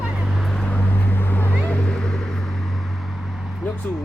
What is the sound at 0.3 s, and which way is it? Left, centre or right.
Vehicle, centre.